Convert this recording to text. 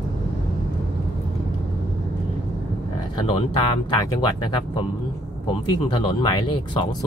ถนนตามต่างจังหวัดนะครับผมวิ่งถนนหมายเลข